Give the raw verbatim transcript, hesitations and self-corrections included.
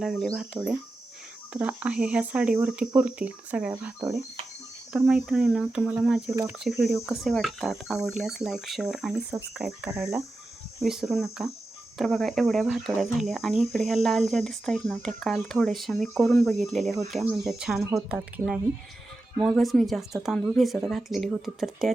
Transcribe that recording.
लागले भातोड्या. तर आहे ह्या साडीवरती पुरतील सगळ्या भातोड्या. तर मैत्रिणींना, तुम्हाला माझे व्लॉगचे व्हिडिओ कसे वाटतात? आवडल्यास लाईक, शेअर आणि सबस्क्राईब करायला विसरू नका. तर बघा, एवढ्या भातोड्या झाल्या आणि इकडे ह्या लाल ज्या दिसत आहेत ना, त्या काल थोड्याशा मी करून बघितलेल्या होत्या, म्हणजे छान होतात की नाही, मगच मी जास्त तांदूळ भिजत घातलेले होते. तर त्या.